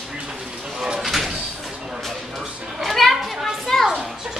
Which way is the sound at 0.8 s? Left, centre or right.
Centre.